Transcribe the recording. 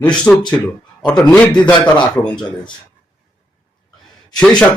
নিশ্চুপ ছিল, অর্থাৎ নির্দ্বিধায় তারা আক্রমণ চালিয়েছে। সেই সাথে।